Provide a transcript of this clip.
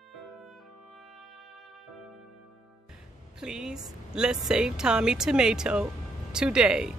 Please, let's save Tommy Tomato today.